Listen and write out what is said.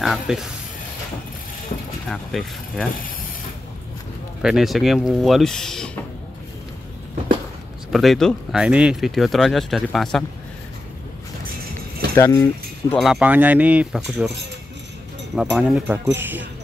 Aktif, aktif ya. Finishingnya halus seperti itu. Nah, ini videotronnya sudah dipasang dan untuk lapangannya ini bagus lur. Lapangannya ini bagus.